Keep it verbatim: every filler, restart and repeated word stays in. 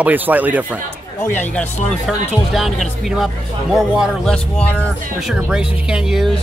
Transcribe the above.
Probably slightly different. Oh yeah, you gotta slow certain tools down, you gotta speed them up. More water, less water. There's certain abrasives you can't use.